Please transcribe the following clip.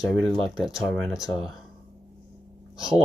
I really like that Tyranitar. Holo.